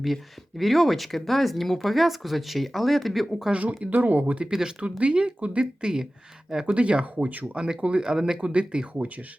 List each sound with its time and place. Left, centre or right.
0.0 s speech: centre
3.5 s speech: right
4.8 s speech: right
7.0 s speech: right
7.5 s speech: right
8.0 s speech: centre
8.4 s speech: right